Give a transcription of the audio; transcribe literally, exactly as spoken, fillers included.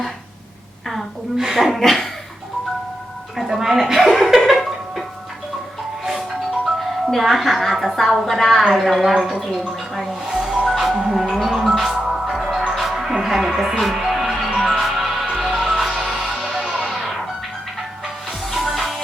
อ่ากูไม่แน่ใจเหมือนกัน อาจจะไม่แหละ เนื้อหาอาจจะเศร้าก็ได้แต่ว่าตัวเพลงไม่ค่อย อื้อหือ เหมือนไทยเหมือนกระซิน